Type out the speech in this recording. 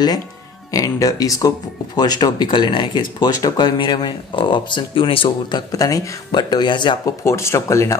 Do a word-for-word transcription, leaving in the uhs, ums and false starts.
And इसको four stop भी कर लेना है कि फोर स्टॉप का मेरे में ऑप्शन क्यों नहीं शो होता पता नहीं, बट यहाँ से आपको फोर स्टॉप कर लेना।